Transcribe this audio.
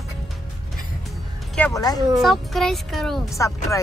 क्या बोला है? सब्सक्राइब करो। Subscribe.